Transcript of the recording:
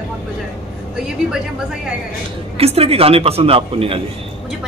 बहुत बजा है, तो ये भी बजे, मजा ही आएगा यार। किस तरह के गाने पसंद है आपको नेहा जी? मुझे।